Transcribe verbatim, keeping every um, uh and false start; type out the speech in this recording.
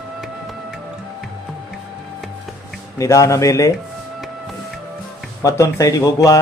ನಿಧಾನ ಮೇಲೆ. ಮತ್ತೊಂದು ಸೈಡಿಗೆ ಹೋಗುವ.